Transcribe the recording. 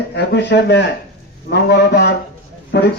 21শে মে মঙ্গলবার।